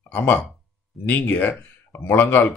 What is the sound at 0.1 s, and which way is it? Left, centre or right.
Speech, left.